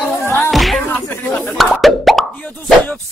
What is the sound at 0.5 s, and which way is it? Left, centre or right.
Music, centre.